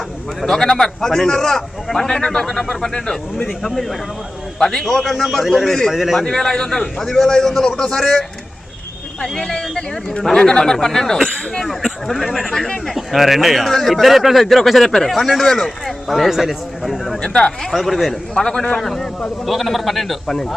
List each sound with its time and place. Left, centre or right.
0.4 s a man's voice: centre
4.6 s a man's voice: centre
5.9 s speech: centre
6.2 s a man's voice: centre
9.2 s a man's voice: centre
10.2 s a man's voice: centre
12.5 s a man's voice: centre
12.9 s speech: centre
13.7 s a man's voice: centre
13.9 s speech: centre
17.2 s speech: centre
17.7 s speech: centre
18.3 s a man's voice: centre